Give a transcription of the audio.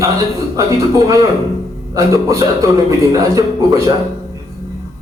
Dito po ngayon. Ando po sa Atty. Medina. Andiyan po ba siya?